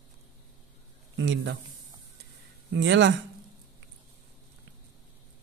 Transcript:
Nghìn đồng. Nghĩa là.